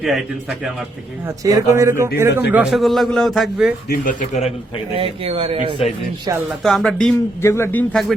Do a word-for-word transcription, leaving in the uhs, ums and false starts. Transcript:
Item থাকে আমার থেকে। আচ্ছা, এরকম এরকম এরকম রসগোল্লা গুলাও থাকবে, ডিম বাচ্চা করাগুলো থাকে দেখেন, একেবারে বিগ সাইজের। ইনশাআল্লাহ। তো আমরা ডিম, যেগুলো ডিম থাকবে।